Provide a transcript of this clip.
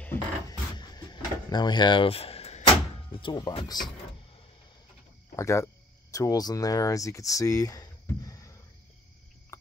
Now we have the toolbox. I got tools in there, as you can see.